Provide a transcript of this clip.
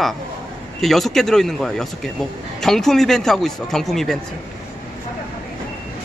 이렇게 6개 들어있는 거야. 6개. 뭐 경품 이벤트 하고 있어. 경품 이벤트.